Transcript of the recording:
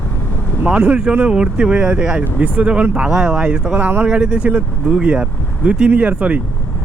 মানুষজনে ভর্তি হয়ে আছে গাইস। বিশ্ব যখন ভাগায় ভাই, তখন আমার গাড়িতে ছিল 2 gear, 2-3 gear sorry.